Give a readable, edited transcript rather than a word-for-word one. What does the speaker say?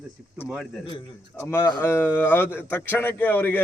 Shift ಮಾಡಿದ್ದಾರೆ. ತಕ್ಷಣಕ್ಕೆ ಅವರಿಗೆ.